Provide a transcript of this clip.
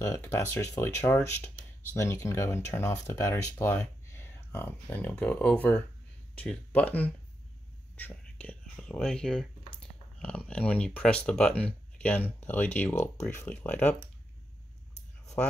The capacitor is fully charged, so then you can go and turn off the battery supply. Then you'll go over to the button. Try to get out of the way here. And when you press the button, again, the LED will briefly light up.